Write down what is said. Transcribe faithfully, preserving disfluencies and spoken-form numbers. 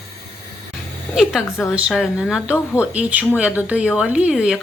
І так залишаю ненадовго. І чому я додаю олію?